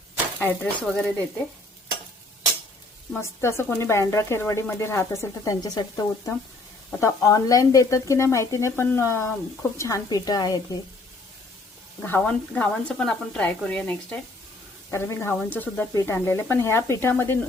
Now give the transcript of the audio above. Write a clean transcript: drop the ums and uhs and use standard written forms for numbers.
Address वगैरे देते. मस्त असं कोणी बांद्रा खेरवाडीमध्ये राहत असेल तर त्यांच्यासाठी तर उत्तम. आता ऑनलाईन देतात की नाही माहिती नाही, पण खूप छान पीठं आहेत हे. घावनचं पण आपण ट्राय करूया नेक्स्ट टाईम, कारण मी घावनचं सुद्धा पीठ आणलेलं आहे. पण ह्या पिठामध्ये.